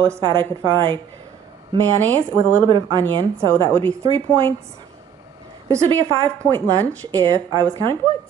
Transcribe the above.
Lowest fat I could find. Mayonnaise with a little bit of onion, so that would be 3 points. This would be a 5-point lunch if I was counting points.